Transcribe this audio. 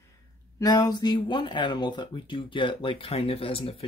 Now, the one animal that we do get, like, kind of as an official